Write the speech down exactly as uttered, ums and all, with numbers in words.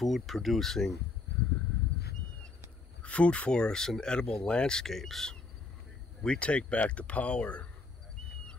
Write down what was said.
Food producing food forests and edible landscapes. We take back the power.